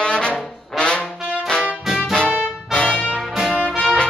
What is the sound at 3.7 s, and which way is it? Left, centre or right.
Music, centre.